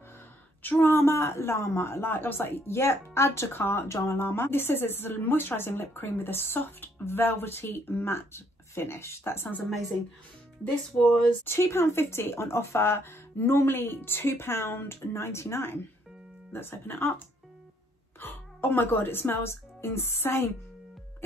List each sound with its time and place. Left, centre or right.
0.6 s speech: left
4.3 s speech: left
11.0 s speech: left
18.2 s speech: left